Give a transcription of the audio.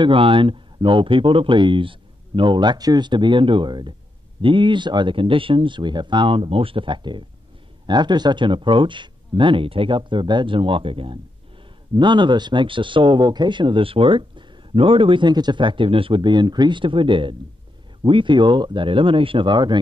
To grind, no people to please, no lectures to be endured. These are the conditions we have found most effective. After such an approach, many take up their beds and walk again. None of us makes a sole vocation of this work, nor do we think its effectiveness would be increased if we did. We feel that elimination of our drinking.